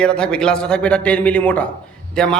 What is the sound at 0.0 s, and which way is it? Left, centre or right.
A man's voice, centre.